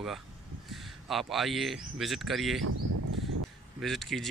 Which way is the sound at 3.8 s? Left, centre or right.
Centre.